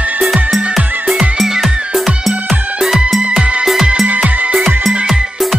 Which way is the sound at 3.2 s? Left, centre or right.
Centre.